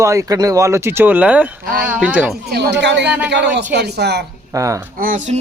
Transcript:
ఇక్కడ వాళ్ళు వచ్చి ఇచ్చేవాళ్ళ పింఛను? ఇంటికాడ వస్తారు సార్.